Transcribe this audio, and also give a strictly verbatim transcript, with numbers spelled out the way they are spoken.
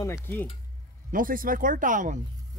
Aqui. Não sei se vai cortar, mano.